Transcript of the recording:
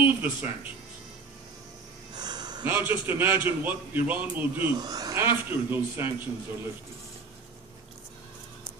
The sanctions. Now just imagine what Iran will do after those sanctions are lifted.